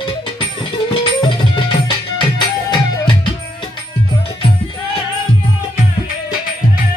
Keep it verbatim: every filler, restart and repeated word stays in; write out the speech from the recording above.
(no speech)